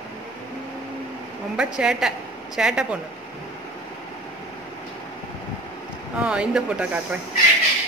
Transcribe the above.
ரொம்ப சேட்டை சேட்டை பொண்ணு. இந்த ஃபோட்டோ காட்டுறேன்.